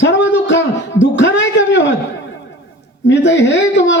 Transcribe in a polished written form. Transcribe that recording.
सर्व दुःख, दुःख नाही कमी होत. मी तर हे तुम्हाला.